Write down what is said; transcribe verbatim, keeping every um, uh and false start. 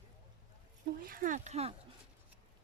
โอ้ยหักค่ะ